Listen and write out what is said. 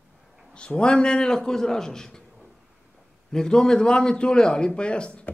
Svoje mnenje lahko izražaš. Nekdo med vami tule ali pa jaz.